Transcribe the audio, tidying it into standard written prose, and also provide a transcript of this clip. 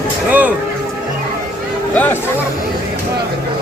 Hello. Bas.